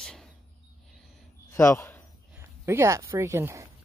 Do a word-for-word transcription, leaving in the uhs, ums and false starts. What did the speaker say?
So, we got freaking